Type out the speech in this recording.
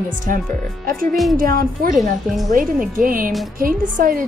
His temper. After being down 4-0 late in the game, Payne decided